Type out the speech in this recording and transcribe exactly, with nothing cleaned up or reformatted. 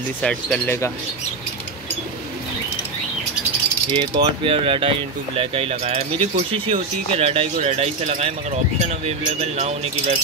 Set कर लेगा। ये एक और pair red eye into black eye लगाया है। मेरी कोशिश ये होती है कि रेड आई को रेड आई से लगाएं, मगर ऑप्शन अवेलेबल ना होने की वजह।